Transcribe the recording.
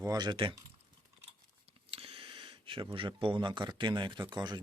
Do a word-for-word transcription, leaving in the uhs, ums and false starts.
Важити. Щоб уже повна картина, як то кажуть.